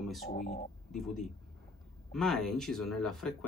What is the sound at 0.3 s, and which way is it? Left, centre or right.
Speech, left.